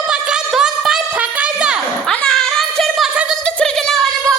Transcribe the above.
बसला, दोन पाय फेकायचं आणि आरामशीर बसायचं आणि दुसऱ्याच्या नावाने.